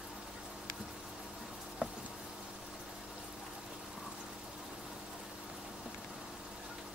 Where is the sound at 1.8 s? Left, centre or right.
Right.